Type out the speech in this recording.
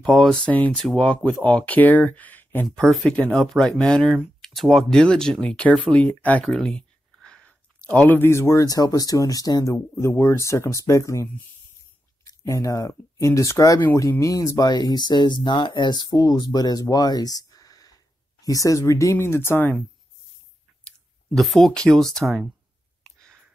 Paul is saying to walk with all care in perfect and upright manner, to walk diligently, carefully, accurately. All of these words help us to understand the word circumspectly. And in describing what he means by it, he says, not as fools, but as wise. He says, redeeming the time. The fool kills time.